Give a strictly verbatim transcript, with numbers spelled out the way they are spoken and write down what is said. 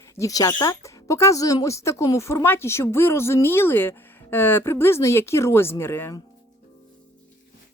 Дівчата, показуємо ось в такому форматі, щоб ви розуміли е, приблизно які розміри.